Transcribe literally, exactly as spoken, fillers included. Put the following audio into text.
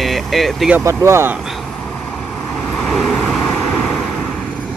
E tiga empat dua.